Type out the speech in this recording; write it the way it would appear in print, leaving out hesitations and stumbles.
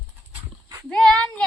भेळ आणली.